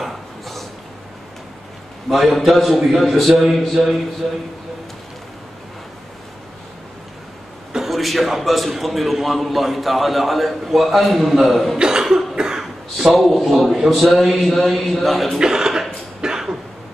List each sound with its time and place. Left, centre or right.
0.0 s a sound: centre
2.0 s a man's voice: centre
7.7 s a man's voice: centre
11.8 s cough: centre
13.1 s a man's voice: centre
15.3 s cough: centre